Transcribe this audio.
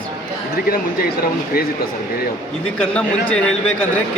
ಇದಕ್ಕಿಂತ ಮುಂಚೆ ಈ ಥರ ಒಂದು ಕ್ರೇಜ್ ಇತ್ತ ಸರ್ ಬೇರೆ ಯಾವ? ಇದಕ್ಕನ್ನ ಮುಂಚೆ ಹೇಳಬೇಕಂದ್ರೆ.